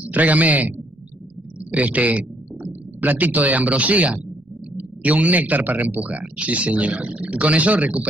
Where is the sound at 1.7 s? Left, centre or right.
Right.